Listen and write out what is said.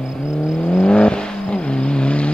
(no speech)